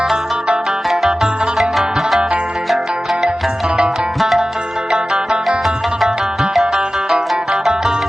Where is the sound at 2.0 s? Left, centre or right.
Centre.